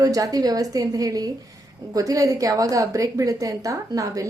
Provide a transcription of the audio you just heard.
ಜಾತಿ ವ್ಯವಸ್ಥೆ ಅಂತ ಹೇಳಿ. ಗೊತ್ತಿಲ್ಲ ಇದಕ್ಕೆ ಯಾವಾಗ ಬ್ರೇಕ್ ಬೀಳುತ್ತೆ ಅಂತ. ನಾವೆಲ್ಲ.